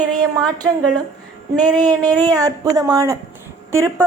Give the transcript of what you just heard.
நிறைய மாற்றங்களும் நிறைய நிறைய அற்புதமான திருப்ப.